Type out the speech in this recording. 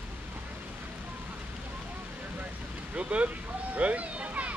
Good, bud? Ready?